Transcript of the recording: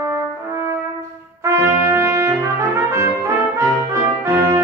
(no speech)